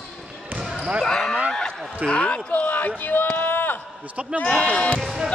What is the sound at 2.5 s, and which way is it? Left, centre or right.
Speech, left.